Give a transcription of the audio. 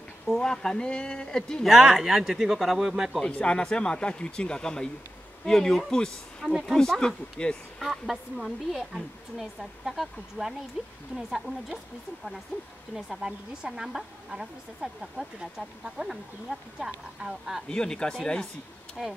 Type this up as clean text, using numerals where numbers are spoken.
Oakane etino. Yaya, inche tingokora bo mekono. Anasema hataki ujinga kama hiyo. Hiyo ni upuzi. Amekataa. Upuzi tupu. Yes. Ah, basi mwambie tunaweza taka kujuana hivi, tunaweza, unajua siku hizi niko na simu, tunaweza badilisha namba, alafu sasa tutakuwa tunachat, tutakuwa namtumia picha. Hiyo ni kazi rahisi. Eh.